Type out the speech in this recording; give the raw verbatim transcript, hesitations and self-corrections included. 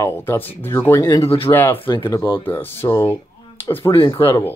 That's, you're going into the draft thinking about this. So that's pretty incredible.